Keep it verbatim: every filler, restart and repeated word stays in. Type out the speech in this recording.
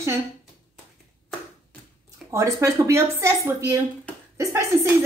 Or this person could be obsessed with you. This person sees